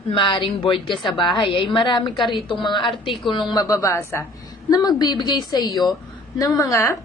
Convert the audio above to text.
Maaring bored ka sa bahay ay marami ka ritong mga artikulong mababasa na magbibigay sa iyo ng mga